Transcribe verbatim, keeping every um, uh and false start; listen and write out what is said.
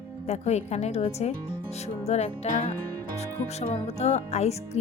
দেখো এখানে রয়েছে সুন্দর একটা খুব সম্ভবত আইসক্রিম।